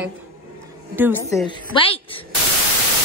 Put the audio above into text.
Deuces. Wait.